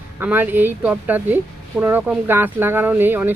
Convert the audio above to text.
আমার এই টবটাতে কোনো রকম গাছ লাগানো নেই। অনেক।